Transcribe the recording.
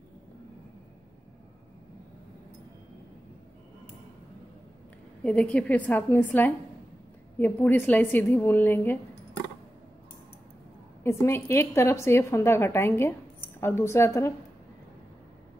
ये देखिए फिर सातवीं सिलाई, ये पूरी सिलाई सीधी बुन लेंगे। इसमें एक तरफ से ये फंदा घटाएंगे और दूसरा तरफ।